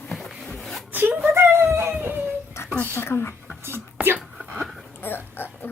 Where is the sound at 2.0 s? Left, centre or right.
Right.